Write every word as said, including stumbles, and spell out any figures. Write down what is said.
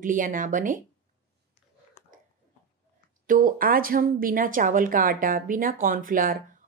गुठलियाँ ना बने। तो आज हम बिना चावल का आटा, बिना कॉर्नफ्लावर।